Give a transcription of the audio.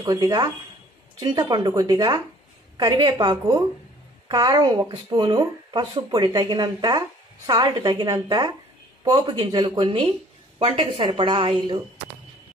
కొద్దిగా, చింతపండు కొద్దిగా, కరివేపాకు, కారం 1 స్పూను, పసుపు పొడి తగినంత, సాల్ట్ తగినంత, పోపు గింజలు కొన్ని, వంటకు సరిపడా ఆయిల్.